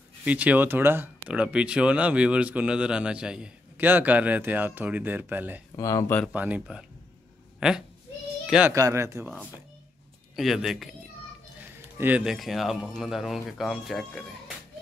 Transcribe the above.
पीछे हो, थोड़ा थोड़ा पीछे हो ना, व्यूअर्स को नज़र आना चाहिए। क्या कर रहे थे आप थोड़ी देर पहले वहाँ पर पानी पर, हैं? क्या कर रहे थे वहाँ पे? ये देखें जी, ये देखें आप मोहम्मद हारून के काम चेक करें।